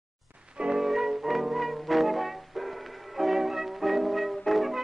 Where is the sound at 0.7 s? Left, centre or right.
Centre.